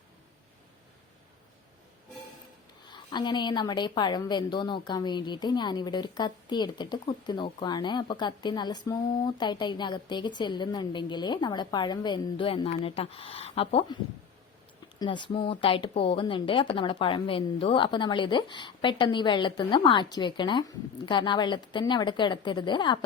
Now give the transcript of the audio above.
അങ്ങനെ നമ്മുടെ പഴം വെന്തോ നോക്കാൻ വേണ്ടിയിട്ട് ഞാനിവിടെ ഒരു കത്തി എടുത്തിട്ട് കുത്തി നോക്കുവാണ്. അപ്പോൾ കത്തി നല്ല സ്മൂത്തായിട്ട് അതിനകത്തേക്ക് ചെല്ലുന്നുണ്ടെങ്കിൽ നമ്മുടെ പഴം വെന്തു എന്നാണ് കേട്ടോ. അപ്പോൾ സ്മൂത്തായിട്ട് പോകുന്നുണ്ട്. അപ്പോൾ നമ്മുടെ പഴം വെന്തു. അപ്പോൾ നമ്മളിത് പെട്ടെന്ന് ഈ വെള്ളത്തിൽ നിന്ന് മാറ്റി വെക്കണേ, കാരണം ആ വെള്ളത്തിൽ തന്നെ അവിടെ കിടത്തരുത്. അപ്പോൾ